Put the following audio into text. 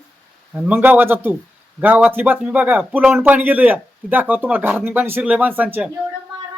आणि मग गावात जातो. गावातली बातमी बघा, पुलावून पाणी गेलं या, ती दाखवा तुम्हाला. घरात पाणी शिरलंय माणसांच्या. एवढं.